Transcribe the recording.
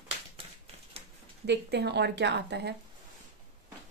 देखते हैं और क्या आता है।